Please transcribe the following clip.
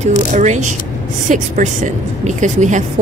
To arrange 6 person because we have